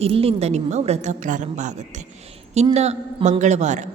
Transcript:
ಇಲ್ಲಿಂದ ನಿಮ್ಮ ವ್ರತ ಪ್ರಾರಂಭ ಆಗುತ್ತೆ. ಇನ್ನು ಮಂಗಳವಾರ.